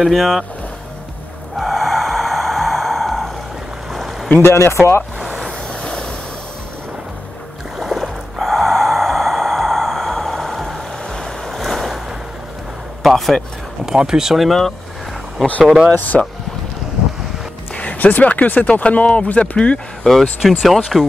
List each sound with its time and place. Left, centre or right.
0.0 s speech: centre
1.6 s sigh: centre
3.9 s a sound: centre
4.4 s speech: left
5.7 s vehicle: centre
7.8 s gasp: centre
11.1 s waves: centre
13.0 s speech: centre
13.8 s speech: centre
14.3 s speech: centre
16.1 s speech: centre
17.7 s speech: left
20.0 s speech: centre